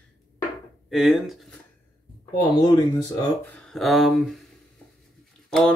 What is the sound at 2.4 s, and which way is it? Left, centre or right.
Speech, centre.